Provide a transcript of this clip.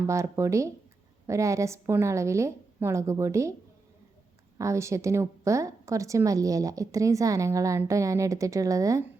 സാമ്പാർ പൊടി, ഒരു അര സ്പൂൺ അളവിൽ മുളക് പൊടി, ആവശ്യത്തിന് ഉപ്പ്, കുറച്ച് മല്ലിയില. ഇത്രയും സാധനങ്ങളാണ് കേട്ടോ ഞാൻ എടുത്തിട്ടുള്ളത്.